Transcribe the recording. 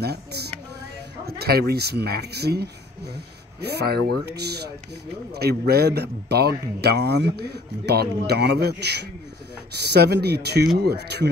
Nets, Tyrese Maxey, Fireworks, a red Bogdan Bogdanovic, 72 of 2.